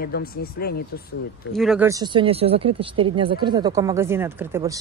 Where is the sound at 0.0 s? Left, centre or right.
Left.